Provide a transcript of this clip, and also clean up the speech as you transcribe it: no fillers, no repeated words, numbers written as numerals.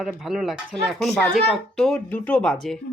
আর ভালো লাগছে না। এখন বাজে কত? 2টো বাজে।